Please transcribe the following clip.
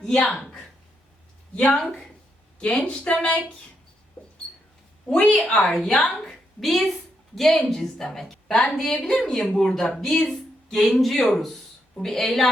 Young. Young, genç demek. We are young. Biz genciz demek. Ben diyebilir miyim burada? Biz genciyoruz. Bu bir eylem.